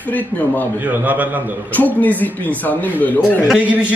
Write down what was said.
Küfür etmiyorum abi. Yok, ne haber lan der o kadar. Çok nezih bir insan değil mi böyle? Oo. Şey gibi.